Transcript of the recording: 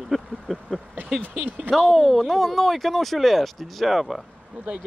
Nu, nu, nu, e că nu șulești, degeaba. Nu, dar e.